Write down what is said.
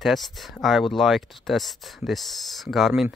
Test, I would like to test this Garmin.